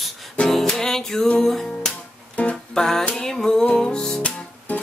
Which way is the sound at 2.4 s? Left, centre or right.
Left.